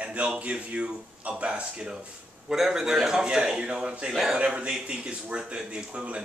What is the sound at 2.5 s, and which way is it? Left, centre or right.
A man's voice, centre.